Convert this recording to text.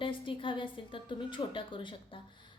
Stick हवी असेल तर तुम्ही छोट्या करू शकता.